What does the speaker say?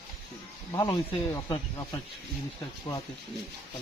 ভালো হয়েছে আপনার জিনিসটা করাতে।